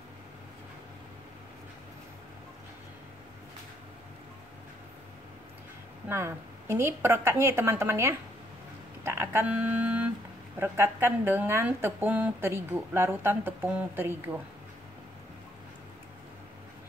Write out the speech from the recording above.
Nah, ini perekatnya ya teman-teman ya. Kita akan rekatkan dengan tepung terigu, larutan tepung terigu.